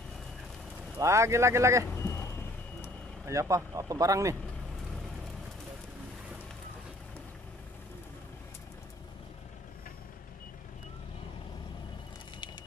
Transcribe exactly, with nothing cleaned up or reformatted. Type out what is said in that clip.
Lagi, lagi, lagi. Ay, apa? Apa barang nih?